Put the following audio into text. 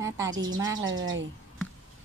น้าตาดีมากเลย